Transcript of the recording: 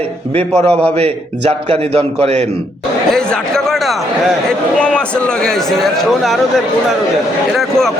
বেপরোয়াভাবে জাটকা নিধন করেন। এই জাটকা কয়টা এই পোয়া মাছের লগে আইছে। কোন আরোদের, কোন আরোদের? এটা?